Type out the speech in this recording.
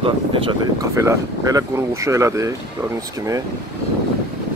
Da necədir kafelər? Elə quruluşu elədir, gördüyünüz kimi.